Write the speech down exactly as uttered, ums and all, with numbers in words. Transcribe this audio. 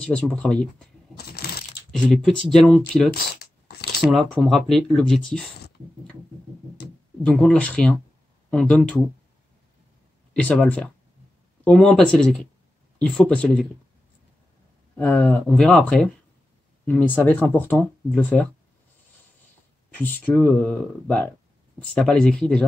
Motivation pour travailler. J'ai les petits galons de pilote qui sont là pour me rappeler l'objectif. Donc on ne lâche rien, on donne tout, et ça va le faire. Au moins passer les écrits. Il faut passer les écrits. Euh, on verra après, mais ça va être important de le faire, puisque euh, bah, si t'as pas les écrits déjà,